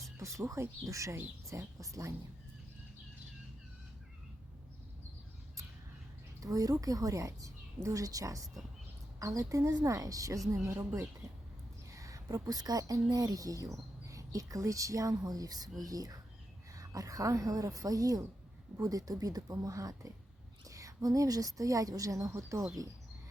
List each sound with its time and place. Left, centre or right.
0.2 s speech: right
6.4 s a woman's voice: right